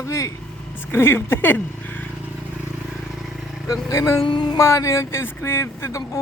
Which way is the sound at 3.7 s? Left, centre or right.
Left.